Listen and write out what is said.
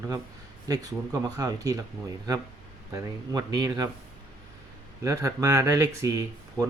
นะครับ เลข0ก็มาเข้าอยู่ที่หลักหน่วยนะครับไปในงวดนี้นะครับ แล้วถัดมาได้เลข4ผล